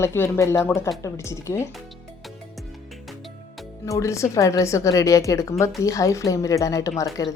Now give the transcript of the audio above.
ഇളക്കി വരുമ്പോൾ എല്ലാം കൂടെ കട്ട പിടിച്ചിരിക്കുവേ. നൂഡിൽസ് ഫ്രൈഡ് റൈസൊക്കെ റെഡിയാക്കി എടുക്കുമ്പോൾ തീ ഹൈ ഫ്ലെയിമിലിടാനായിട്ട് മറക്കരുത്.